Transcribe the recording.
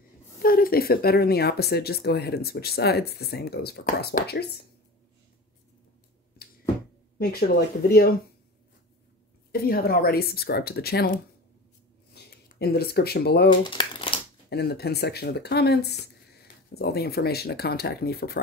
But if they fit better in the opposite, just go ahead and switch sides. The same goes for crosswatchers. Make sure to like the video. If you haven't already, subscribe to the channel. In the description below and in the pin section of the comments is all the information to contact me for